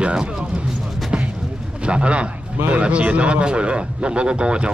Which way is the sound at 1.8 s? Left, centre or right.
Right.